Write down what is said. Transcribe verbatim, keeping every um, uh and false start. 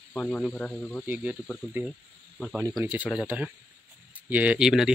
पानी वानी भरा है बहुत। ये गेट ऊपर खुलती है और पानी को नीचे छोड़ा जाता है। ये ईब नदी।